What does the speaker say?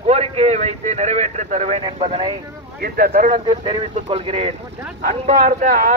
கோரிக்கையை வைத்து நிறைவேற்றி தருவேன் என்பதனை இந்த தருணத்தில் தெரிவித்துக் கொள்கிறேன். அன்பார்ந்த.